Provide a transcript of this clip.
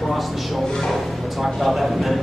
Across the shoulder. We'll talk about that in a minute.